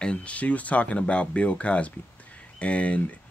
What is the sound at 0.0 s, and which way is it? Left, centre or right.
Speech, left.